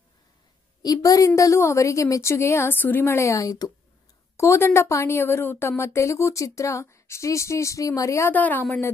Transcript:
ಇಬ್ಬರಿಂದಲೂ ಅವರಿಗೆ ಮೆಚ್ಚುಗೆಯ ಸುರಿಮಳೆಯಾಯಿತು. ಕೋದಂಡಪಾಣಿಯವರು ತಮ್ಮ ತೆಲುಗು ಚಿತ್ರ ಶ್ರೀ ಶ್ರೀ ಶ್ರೀ ಮರ್ಯಾದಾ ರಾಮಣ್ಣ.